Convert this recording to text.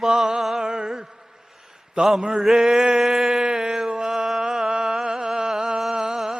வாழ் தமிழே.